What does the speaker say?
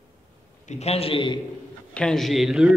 Puis quand j'ai lu